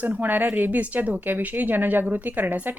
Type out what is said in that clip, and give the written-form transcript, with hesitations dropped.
होणाऱ्या रेबीजच्या धोक्याविषयी जनजागृती करण्यासाठी.